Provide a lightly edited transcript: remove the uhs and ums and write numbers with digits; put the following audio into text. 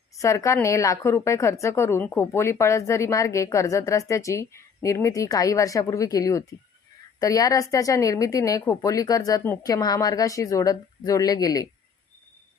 सरकारने लाखो रुपये खर्च करून खोपोली पळसदरी मार्गे कर्जत रस्त्याची निर्मिती काही वर्षापूर्वी केली होती. तर या रस्त्याच्या निर्मितीने खोपोली कर्जत मुख्य महामार्गाशी जोडले गेले.